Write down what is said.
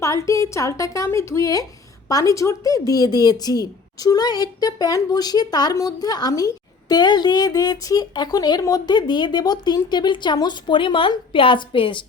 পাল্টে এই চালটাকে আমি ধুয়ে পানি ঝরতে দিয়ে দিয়েছি। চুলায় একটা প্যান বসিয়ে তার মধ্যে আমি তেল দিয়ে দিয়েছি। এখন এর মধ্যে দিয়ে দেব 3 টেবিল চামচ পরিমাণ পেঁয়াজ পেস্ট।